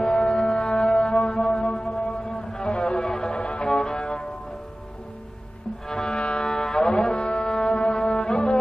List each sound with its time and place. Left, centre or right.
0.0 s music: centre
0.7 s a sound: centre
1.0 s wind instrument: left
1.5 s music: left
1.9 s a sound: centre
2.3 s music: left
3.6 s music: centre
5.9 s music: centre
6.1 s music: left